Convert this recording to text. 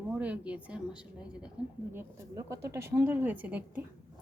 মরেও গিয়েছে। আর মাশাআল্লাহ এই যে দেখেন ধনিয়া পাতাগুলো কতটা সুন্দর হয়েছে দেখতে।